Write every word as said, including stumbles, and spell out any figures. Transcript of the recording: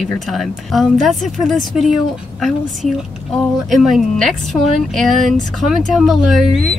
Your time. Um, that's it for this video. I will see you all in my next one, and comment down below.